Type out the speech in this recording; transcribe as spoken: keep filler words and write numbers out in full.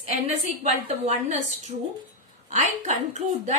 N is equal to one is true, I conclude that.